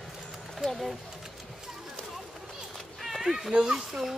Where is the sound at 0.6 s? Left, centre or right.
Centre.